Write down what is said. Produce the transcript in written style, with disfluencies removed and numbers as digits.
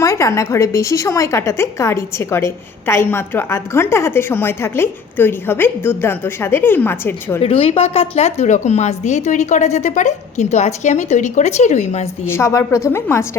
রান্নাঘরে বেশি সময় কাটাতে কার ইচ্ছে করে, তাই মাত্র আধ ঘন্টা হাতে সময় থাকলেই তৈরি হবে দুর্দান্ত স্বাদের এই মাছের ঝোল। রুই বা কাতলা দুরকম মাছ দিয়েই তৈরি করা যেতে পারে, কিন্তু আজকে আমি তৈরি করেছি রুই মাছ দিয়ে। সবার প্রথমে মাছটা